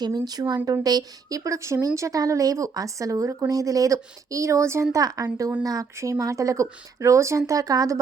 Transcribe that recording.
క్షమించు అంటుంటే ఇప్పుడు క్షమించటాలు లేవు, అస్సలు ఊరుకునేది లేదు ఈ రోజంతా అంటూ ఉన్న అక్షయ్ మాటలకు రోజంతా కాదు.